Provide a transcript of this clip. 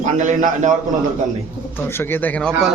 আর নাহলে নেওয়ার কোনো দরকার নেই। দর্শক, দেখেন অপাল।